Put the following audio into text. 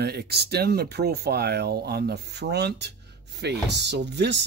Extend the profile on the front face. So this